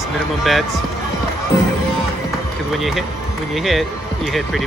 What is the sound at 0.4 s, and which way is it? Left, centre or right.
Speech, centre.